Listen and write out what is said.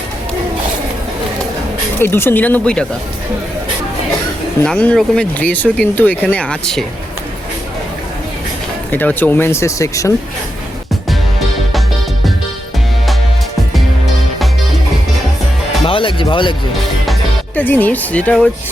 এই 299 টাকা। নানান রকমের ড্রেসও কিন্তু এখানে আছে। এটা হচ্ছে ওমেন্সের সেকশন। ভালো লাগছে, ভালো লাগছে। একটা জিনিস যেটা হচ্ছে।